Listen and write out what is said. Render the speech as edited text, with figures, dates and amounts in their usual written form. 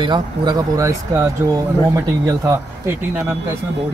पूरा का पूरा इसका जो रॉ मटेरियल था 18 mm का इसमें बोर्ड।